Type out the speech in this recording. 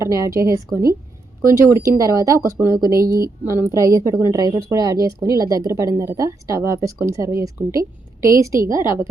Add చేసేసుకొని కొంచెం ఉడికిన తర్వాత ఒక స్పూన్ వరకు నెయ్యి, మనం ఫ్రై చేసి పెట్టుకున్న డ్రై ఫ్రూట్స్ కూడా యాడ్ చేసుకొని ఇలా దగ్గర పడిన తర్వాత స్టవ్ ఆపేసుకొని సర్వ్ చేసుకుంటే టేస్టీగా రవ్వ.